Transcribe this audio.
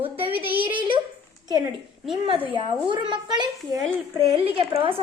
ಉದ್ದವಿದೆ ಈ ರೈಲು? ಕೆನಡಿ. ನಿಮ್ಮದು ಯಾವೂರು ಮಕ್ಕಳೇ? ಎಲ್ಲಿಗೆ ಪ್ರವಾಸ?